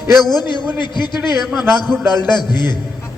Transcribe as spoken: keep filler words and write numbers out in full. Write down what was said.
એ ઊની ઊની ખીચડી, એમાં નાખું ડાલડા ઘીએ.